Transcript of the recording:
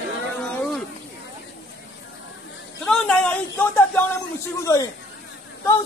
ကျွန်တော်နိုင်ငံကြီးတိုးတက်ပြောင်းလဲမှုမရှိဘူးဆိုရင်